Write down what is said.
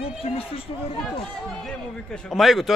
Оптимистично върви то. Ама его, тоа.